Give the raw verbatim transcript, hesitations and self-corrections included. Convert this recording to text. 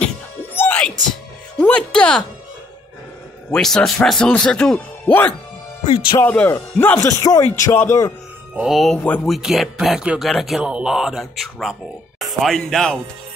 What? What the? We supposed to listen to what? Each other, not destroy each other. Oh, when we get back, you're gonna get a lot of trouble. Find out.